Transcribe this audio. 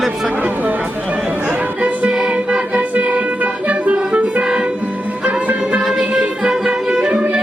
Lepsza grochówka. Pada śnieg, pada śnieg, dzwonią dzwonki sań, a przed nami i za nami wiruje.